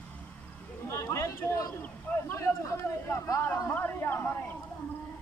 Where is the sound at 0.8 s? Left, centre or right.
Left.